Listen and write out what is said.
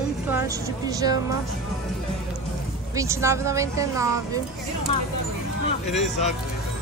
Muito, acho, de pijama. R$29,99. It is ugly.